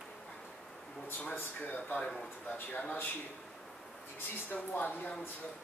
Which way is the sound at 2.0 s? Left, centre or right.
Centre.